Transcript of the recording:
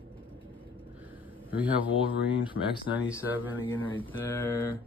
Here we have Wolverine from X97 again right there.